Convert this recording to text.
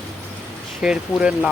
শেরপুরের।